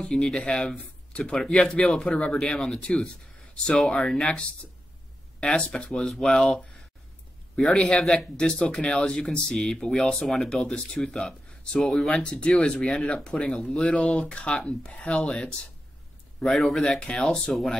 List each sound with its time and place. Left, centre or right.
0.0 s speech: centre
7.5 s speech: centre
12.2 s speech: left
14.2 s speech: left